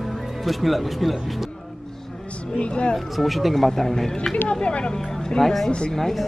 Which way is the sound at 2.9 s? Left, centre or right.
Centre.